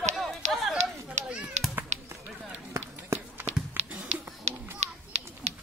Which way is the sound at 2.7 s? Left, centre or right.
Right.